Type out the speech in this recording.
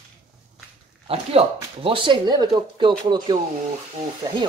Aqui, ó, vocês lembram que eu coloquei o ferrinho?